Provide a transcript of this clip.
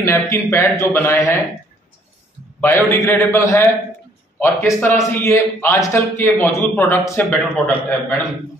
Napkin pad जो बनाए हैं बायोडिग्रेडेबल है और किस तरह से ये आजकल के मौजूद प्रोडक्ट से बेटर प्रोडक्ट है। मैडम।